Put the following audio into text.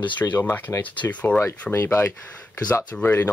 Industries or Machinator 248 from eBay, because that's a really